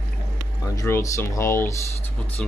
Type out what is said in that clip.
I drilled some holes to put some